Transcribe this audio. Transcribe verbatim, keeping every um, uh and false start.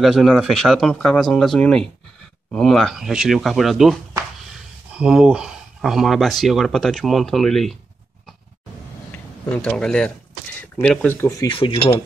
Gasolina fechada pra não ficar vazando gasolina aí. Vamos lá, já tirei o carburador. Vamos arrumar a bacia agora pra tá desmontando ele aí. Então, galera, a primeira coisa que eu fiz foi desmontar.